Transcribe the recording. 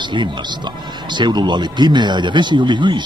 Linnasta. Seudulla oli pimeää ja vesi oli.